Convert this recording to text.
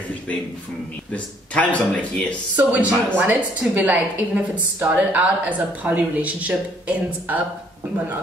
Everything from me. There's times I'm like, yes. So would you want it to be like, even if it started out as a poly relationship, ends up monogamous?